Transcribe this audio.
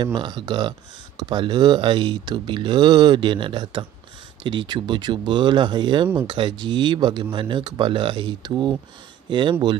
Mengagak kepala air itu bila dia nak datang. Jadi cuba-cubalah ya mengkaji bagaimana kepala air itu ya, boleh.